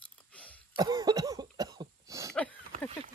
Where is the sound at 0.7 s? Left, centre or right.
Centre.